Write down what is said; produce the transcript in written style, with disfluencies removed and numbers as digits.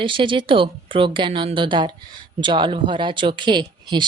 এসে যেত প্রজ্ঞানন্দদার। জল ভরা চোখে হেসে।